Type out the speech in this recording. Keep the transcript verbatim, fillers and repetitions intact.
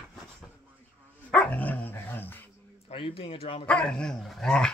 Are you being a drama queen?